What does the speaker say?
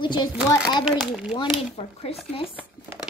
Which is whatever you wanted for Christmas.